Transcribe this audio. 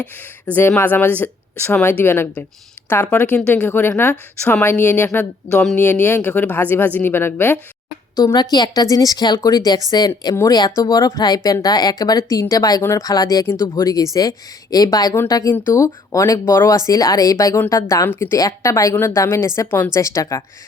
যে মাঝামাঝি সময় দিবে লাগবে। তারপরে কিন্তু এঁকে করে একটা সময় নিয়ে নিয়ে একটা দম নিয়ে নিয়ে এঁকে করে ভাজি ভাজি নিবে লাগবে। তোমরা কি একটা জিনিস খেয়াল করি দেখছেন, মোর এত বড় ফ্রাই প্যানটা একেবারে তিনটা বাইগনের ফালা দিয়ে কিন্তু ভরি গেছে। এই বাইগনটা কিন্তু অনেক বড় আছিল, আর এই বাইগনটার দাম কিন্তু একটা বাইগনের দামে নেছে 50 টাকা।